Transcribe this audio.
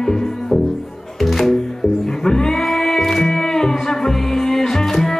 Ближе, ближе.